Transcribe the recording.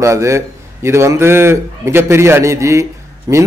கூடாது. இது வந்து மிகப்பெரிய அநீதி. மின்.